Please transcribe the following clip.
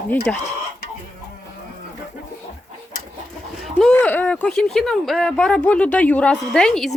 Їдять. Ну, кохінхінам бараболю даю раз в день із